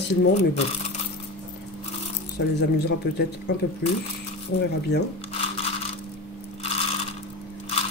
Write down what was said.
Facilement, mais bon, ça les amusera peut-être un peu plus, on verra bien.